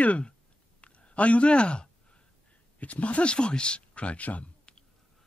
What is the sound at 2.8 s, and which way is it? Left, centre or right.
Speech, left.